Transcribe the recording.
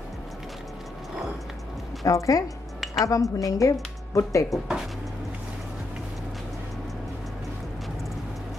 Okay, अब हम भुनेंगे भुट्टे को।